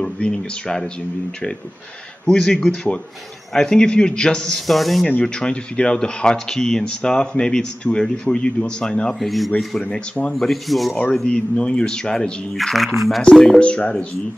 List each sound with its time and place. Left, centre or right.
0.0 s speech: centre
2.2 s speech: centre
4.6 s speech: centre
5.2 s speech: centre
9.2 s speech: centre
9.8 s speech: centre
10.3 s speech: centre
11.2 s speech: centre
13.2 s speech: centre